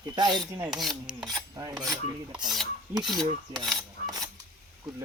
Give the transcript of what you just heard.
ती टायरची नाही सांगितलं. इकली होय. कुठल्या?